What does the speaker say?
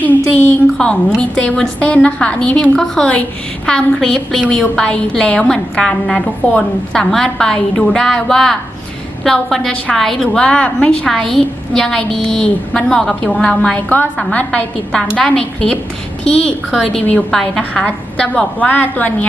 จริงๆของ VJ วุ้นเส้นนะคะอันนี้พิมก็เคยทำคลิปรีวิวไปแล้วเหมือนกันนะทุกคนสามารถไปดูได้ว่า เราควรจะใช้หรือว่าไม่ใช้ยังไงดี มันเหมาะกับผิวของเราไหมก็สามารถไปติดตามได้ในคลิปที่เคยรีวิวไปนะคะ จะบอกว่าตัวนี้